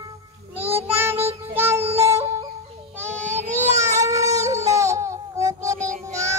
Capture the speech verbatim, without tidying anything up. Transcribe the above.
നീ തനിച്ചല്ലേ, പേടിയാവില്ലേ കൂട്ടിന്?